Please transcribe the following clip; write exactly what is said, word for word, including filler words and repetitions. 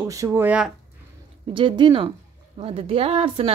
Ugu shubooyaa ujeedino, waa diyaarsana.